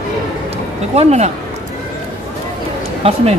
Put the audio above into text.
Kay kuan man na. Hasmin.